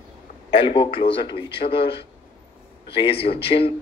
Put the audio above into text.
Elbow closer to each other. Raise your chin.